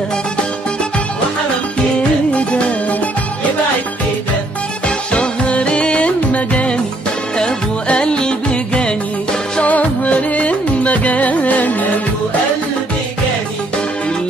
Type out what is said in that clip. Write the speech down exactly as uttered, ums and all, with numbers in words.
وحرام كده يبعد كده. شهرين مجاني أبو قلبي جاني، شهرين مجاني أبو قلبي جاني.